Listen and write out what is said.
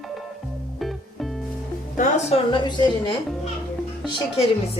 Daha sonra üzerine şekerimizi